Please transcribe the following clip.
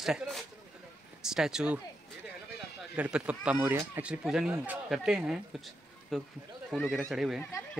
Statue Ganpati Bappa Morya. Actually पूजा नहीं करते हैं, कुछ तो फूल वगैरह चढ़े हुए हैं।